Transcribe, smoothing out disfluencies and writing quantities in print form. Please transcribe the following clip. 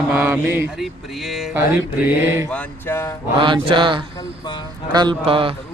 నమామి. హరిప్రియే. హరిప్రియే. వాంఛ. వాంఛ. కల్ప. కల్ప.